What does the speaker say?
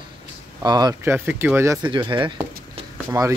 और ट्रैफिक की वजह से जो है हमारी।